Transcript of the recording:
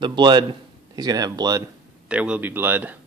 The blood, he's going to have blood. There will be blood.